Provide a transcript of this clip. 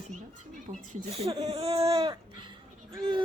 침을 더 질질.